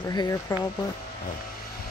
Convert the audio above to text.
Over here, probably. Oh.